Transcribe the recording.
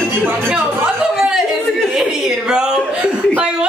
Yo, Uncle Murda is an idiot, bro. Like, what?